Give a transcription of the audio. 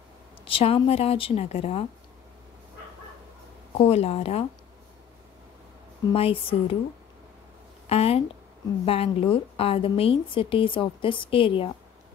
Chamarajanagar, Kolar, Mysuru and Bangalore are the main cities of this area.